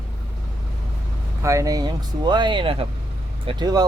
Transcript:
ภายในยังสวยนะครับก็ถือว่า